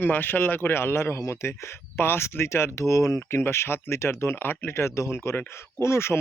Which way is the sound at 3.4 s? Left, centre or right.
Left.